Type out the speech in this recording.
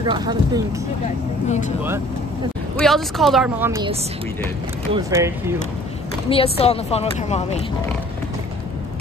Forgot how to think. Me too. What? We all just called our mommies. We did. It was very cute. Mia's still on the phone with her mommy.